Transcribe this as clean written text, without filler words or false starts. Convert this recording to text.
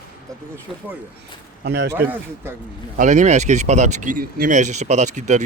Dlatego się boję. Dwa A miałeś kiedyś... razy tak miałem. Ale nie miałeś kiedyś padaczki, nie miałeś jeszcze padaczki.